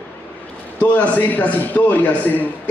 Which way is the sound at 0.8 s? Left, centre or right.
Centre.